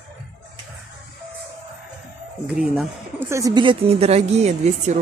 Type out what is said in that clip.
Грина. Кстати, билеты недорогие, 200 рублей.